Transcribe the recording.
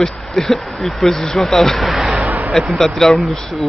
E depois o João estava a tentar tirar um dos,